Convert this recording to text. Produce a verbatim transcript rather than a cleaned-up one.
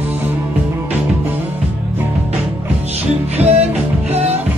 She could.